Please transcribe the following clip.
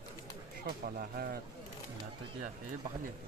Shopala ha na to dia he bahali.